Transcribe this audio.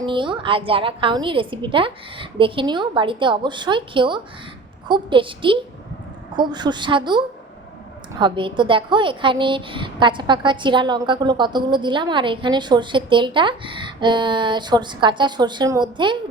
নিও, আর যারা খাওনি রেসিপিটা দেখে নিও, বাড়িতে অবশ্যই খেও, খুব টেস্টি, খুব সুস্বাদু হবে। তো দেখো এখানে কাঁচা পাকা চিরা লঙ্কাগুলো কতগুলো দিলাম, আর এখানে সর্ষের তেলটা কাঁচা সর্ষের মধ্যে।